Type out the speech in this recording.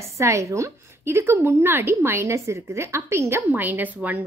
ஆயிரும். இதுக்கு முன்னாடி மைனஸ் இருக்குது, அப்போ இங்கே -1.